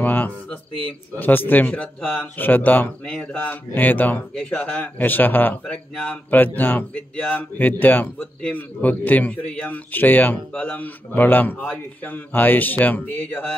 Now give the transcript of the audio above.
स्वस्ति स्वस्तिं ಶ್ರದ್ಧಾಂ ಶ್ರದ್ಧಾಂ ಮೇಧಾಂ ಮೇಧಾಂ ಯಶಃ ಯಶಃ ಪ್ರಜ್ಞಾಂ ಪ್ರಜ್ಞಾಂ ವಿದ್ಯಾಂ ವಿದ್ಯಾಂ ಬುದ್ಧಿಂ ಬುದ್ಧಿಂ ಶ್ರಿಯಂ ಶ್ರಿಯಂ ಬಲಂ ಬಲಂ ಆಯುಷ್ಯಂ ಆಯುಷ್ಯಂ ತೇಜಃ.